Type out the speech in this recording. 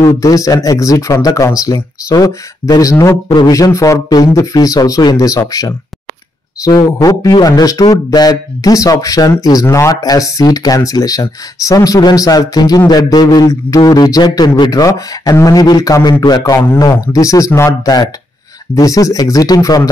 Do this and exit from the counseling. So there is no provision for paying the fees also in this option. So hope you understood that this option is not as seat cancellation. Some students are thinking that they will do reject and withdraw and money will come into account. No, this is not that. This is exiting from the